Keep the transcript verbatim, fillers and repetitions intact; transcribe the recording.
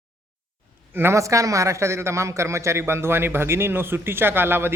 नमस्कार महाराष्ट्रातील तमाम कर्मचारी बंधू आणि भगिनींनो, सुट्टीच्या कालावधी.